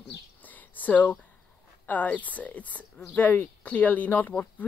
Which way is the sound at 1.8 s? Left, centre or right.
Left.